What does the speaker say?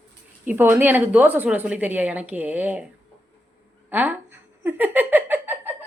இப்போ வந்து எனக்கு தோசை சுட சொல்லி தெரியா எனக்கே? ஆ.